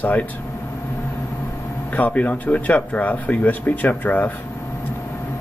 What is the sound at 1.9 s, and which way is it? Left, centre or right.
Speech, left.